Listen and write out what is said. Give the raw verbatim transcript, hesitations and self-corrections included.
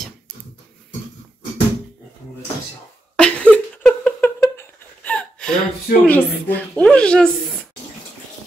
Прям все. Ужас. Ужас.